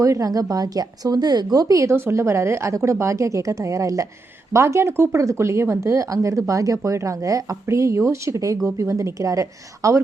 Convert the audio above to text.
போயிடுறாங்க பாக்யா. ஸோ வந்து கோபி ஏதோ சொல்ல வராரு, அதை கூட பாக்யா கேட்க தயாரா இல்லை. பாக்யான்னு கூப்பிடுறதுக்குள்ளேயே வந்து அங்கேருந்து பாக்யா போயிடுறாங்க. அப்படியே யோசிச்சுக்கிட்டே கோபி வந்து நிற்கிறாரு. அவர்.